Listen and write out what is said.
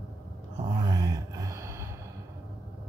Alright.